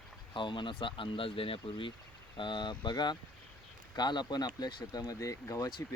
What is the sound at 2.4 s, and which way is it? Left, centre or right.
Speech, left.